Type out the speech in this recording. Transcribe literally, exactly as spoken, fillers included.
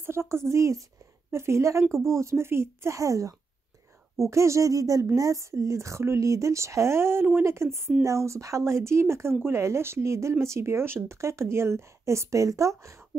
سرق الزيت، ما فيه لا عنكبوت، ما فيه حتى حاجة. وكجديد البنات اللي دخلوا ليدل شحال وأنا كنتسناهم، سبحان الله ديما كنقول علاش ليدل ما تيبيعوش الدقيق ديال اسبيلتا.